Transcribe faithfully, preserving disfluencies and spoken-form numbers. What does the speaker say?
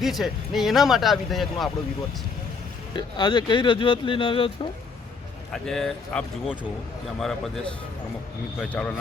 છે ને એના માટે આ વિધેયકનો આપણો વિરોધ છે. આજે કઈ રજૂઆત લઈને આવ્યા છો? આજે આપ જુઓ છો કે અમારા પ્રદેશ પ્રમુખ અમિતભાઈ ચાવડાના.